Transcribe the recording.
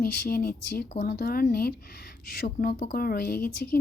মিশিয়ে নিচ্ছি, কোনো ধরনের শুকনো উপকরণ রয়ে গেছে কি।